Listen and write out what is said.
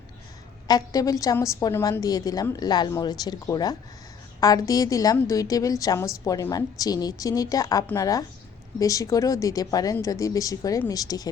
1 table চামচ পরিমাণ দিয়ে দিলাম লাল মরিচের গুঁড়া, আর দিয়ে দিলাম 2 টেবিল চামচ পরিমাণ চিনি। চিনিটা আপনারা বেশি করেও দিতে পারেন যদি বেশি করে মিষ্টি খেতে।